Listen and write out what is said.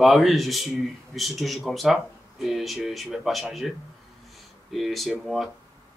Bah oui, je suis toujours comme ça et je ne vais pas changer. Et c'est moi.